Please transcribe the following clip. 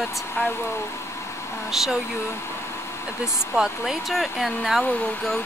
But I will show you this spot later, and now we will go